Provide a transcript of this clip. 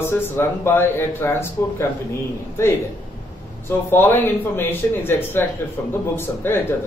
Buses run by a transport company ಅಂತ ಇದೆ. So following information is extracted from the books ಅಂತ ಹೇಳ್ತಾ.